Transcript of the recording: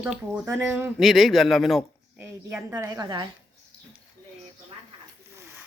ตัวผู้ตัวหนึ่ง นี่เด็กเดือนเราไม่นก เอ้ยเดือนเท่าไหร่ก็ได้ ประมาณ50